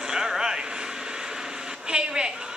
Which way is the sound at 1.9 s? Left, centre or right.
Centre.